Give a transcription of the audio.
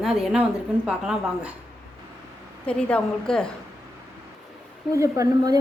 அது என்ன வந்திருக்குன்னு பார்க்கலாம் வாங்க. தெரியுதா உங்களுக்கு? பூஜை பண்ணும்போதே.